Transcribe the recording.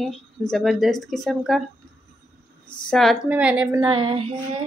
ज़बरदस्त किस्म का। साथ में मैंने बनाया है।